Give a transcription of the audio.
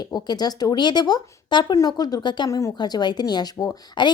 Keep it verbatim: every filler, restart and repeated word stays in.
ওকে just উড়িয়ে দেবো, তারপর নকল দুর্গাকে আমি মুখার্জি বাড়িতে নিয়ে আসবো। আর।